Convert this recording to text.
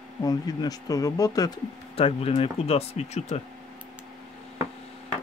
Вон видно, что работает. Так, блин, я куда свечу-то?